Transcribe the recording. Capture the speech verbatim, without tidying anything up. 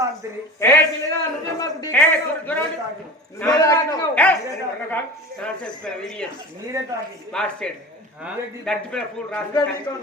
ఏ పిల్లగా, నువ్వే మాకు ఏ, దూరం, దూరం ఉండు. నువ్వే తాకినావు. ఏ, nonsense fellow, idiot. మీరే తాకి. Bastard. దట్టి పిల్ల ఫూల్ రాస్కల్.